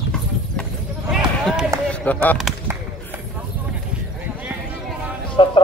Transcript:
17.